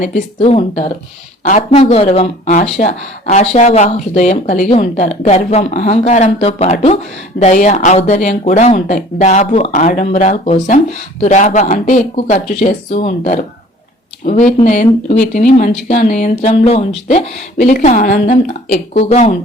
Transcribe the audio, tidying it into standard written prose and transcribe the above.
కనిపిస్తూ ఉంటారు. ఆత్మగౌరవం, ఆశావాహ హృదయం కలిగి ఉంటారు. గర్వం, అహంకారంతో పాటు దయ, ఔదార్యం కూడా ఉంటాయి. డాబు ఆడంబరాల కోసం తురాబా అంటే ఎక్కువ ఖర్చు చేస్తూ ఉంటారు. వీటిని మంచిగా నియంత్రణలో ఉంచితే వీళ్ళకి ఆనందం ఎక్కువగా ఉంటుంది.